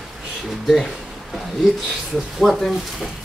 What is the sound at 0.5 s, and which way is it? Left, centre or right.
Speech, centre.